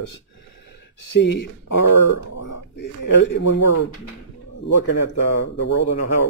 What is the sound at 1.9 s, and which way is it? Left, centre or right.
Speech, left.